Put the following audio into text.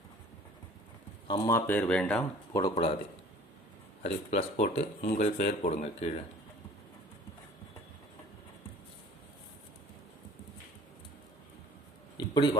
அம்மா பேர் வேண்டாம், போடக்கூடாது. அதுக்கு ப்ளஸ் போட்டு உங்கள் பெயர் போடுங்க கீழே. இப்படி.